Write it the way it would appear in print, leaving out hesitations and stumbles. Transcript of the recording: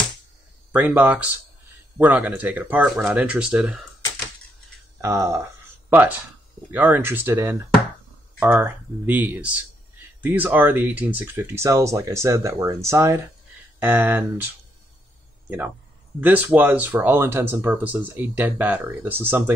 Brainbox. We're not going to take it apart. We're not interested. But what we are interested in are these. These are the 18650 cells, like I said, that were inside. And, you know, this was, for all intents and purposes, a dead battery. This is something